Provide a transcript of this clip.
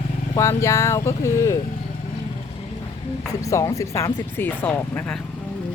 ความยาวก็คือ 12 13 14 ศอกนะคะ